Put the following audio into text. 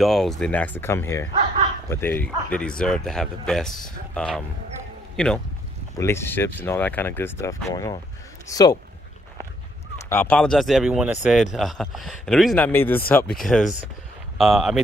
Dogs didn't ask to come here, but they deserve to have the best, you know, relationships and all that kind of good stuff going on. So I apologize to everyone that said, and the reason I made this up because I made